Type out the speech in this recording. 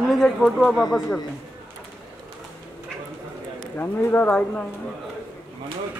एक फोटो आप वापस करते हैं। जानवी इधर राइट में।